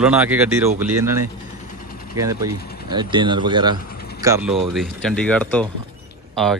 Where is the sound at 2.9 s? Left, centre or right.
Centre.